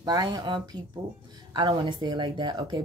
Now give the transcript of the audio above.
Spying on people. I don't want to say it like that, okay?